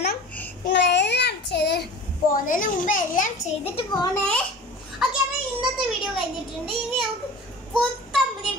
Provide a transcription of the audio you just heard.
നിങ്ങളെല്ലാം ചെയ്ത് പോകുന്നതിന് മുമ്പ് എല്ലാം ചെയ്തിട്ട് പോണേ. ഓക്കെ, അപ്പോൾ ഇന്നത്തെ വീഡിയോ കഴിഞ്ഞിട്ടുണ്ട്. ഇനി നമുക്ക് പുത്തൻ പുതിയ.